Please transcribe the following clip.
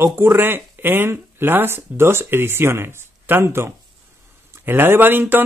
Ocurre en las dos ediciones, tanto en la de Babington